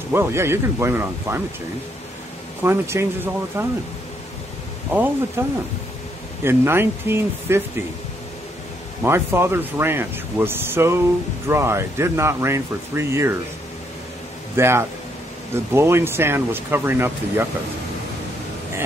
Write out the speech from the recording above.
Well, yeah, you can blame it on climate change. Climate changes all the time. All the time. In 1950, my father's ranch was so dry, did not rain for 3 years, that the blowing sand was covering up the yuccas.